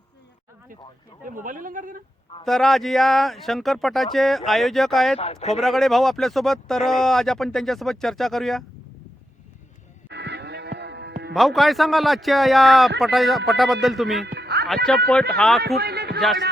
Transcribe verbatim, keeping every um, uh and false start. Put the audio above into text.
तर आज या शंकरपटाचे आयोजक आहेत खोब्रागडे भाऊ आपल्यासोबत. तर आज आपण त्यांच्यासोबत चर्चा करूया. भाऊ, काय सांगाल आजच्या या पटा पटाबद्दल तुम्ही? आजचा पट हा खूप जास्त.